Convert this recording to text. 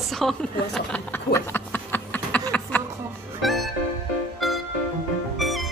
ซอง ครัวซองขวด